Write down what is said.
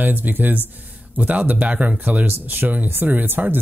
Because without the background colors showing through, it's hard to